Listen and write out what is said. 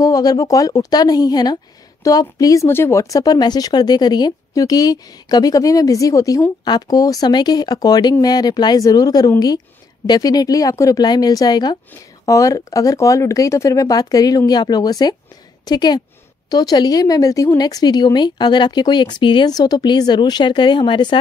अगर वो कॉल उठता नहीं है ना, तो आप प्लीज़ मुझे व्हाट्सएप पर मैसेज कर दे करिए, क्योंकि कभी कभी मैं बिज़ी होती हूँ। आपको समय के अकॉर्डिंग मैं रिप्लाई ज़रूर करूँगी, डेफिनेटली आपको रिप्लाई मिल जाएगा। और अगर कॉल उठ गई तो फिर मैं बात कर ही लूँगी आप लोगों से, ठीक है। तो चलिए मैं मिलती हूँ नेक्स्ट वीडियो में। अगर आपके कोई एक्सपीरियंस हो तो प्लीज़ ज़रूर शेयर करें हमारे साथ।